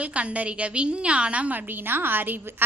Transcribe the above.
கண்டறிக. விஞ்ஞானம் அப்படின்னா அறிவு.